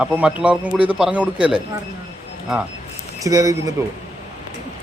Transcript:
അപ്പോൾ മറ്റുള്ളവർക്കും കൂടി ഇത് പറഞ്ഞു കൊടുക്കുകയല്ലേ? ആ, ഇച്ചിരി നേരം ഇരുന്നിട്ട് പോകും.